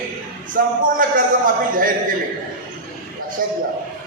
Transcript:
संपूर्ण कर्जमाफी जाहीर केली. लक्षात घ्या.